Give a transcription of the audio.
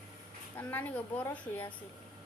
তার নানি গো বড় শুয়ে আছে।